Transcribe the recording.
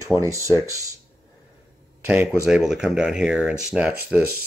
26 tank was able to come down here and snatch this.